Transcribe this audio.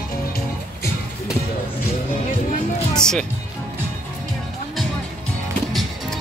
Here's one more. One more.